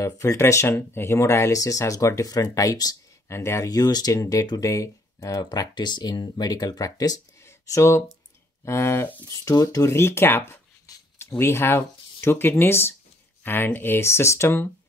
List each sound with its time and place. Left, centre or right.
0.0 s speech: left
3.3 s speech: left
7.4 s a sound: left
8.6 s speech: left
9.4 s speech: left